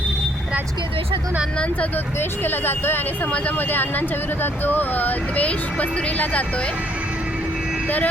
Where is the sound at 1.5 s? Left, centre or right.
Left.